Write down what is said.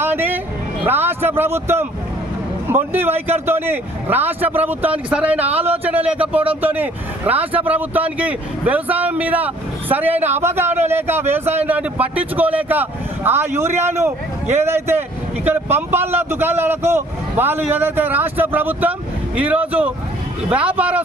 కానీ రాష్ట్ర ప్రభుత్వం మొండి వైఖరితోని, రాష్ట్ర ప్రభుత్వానికి సరైన ఆలోచన లేకపోవడంతో, రాష్ట్ర ప్రభుత్వానికి వ్యవసాయం మీద సరైన అవగాహన లేక, వ్యవసాయాన్ని పట్టించుకోలేక ఆ యూరియాను ఏదైతే ఇక్కడ పంపాల దుకాణాలకు వాళ్ళు ఏదైతే రాష్ట్ర ప్రభుత్వం ఈరోజు వ్యాపార.